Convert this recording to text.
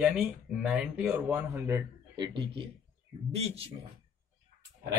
यानी 90 और 180 के बीच में।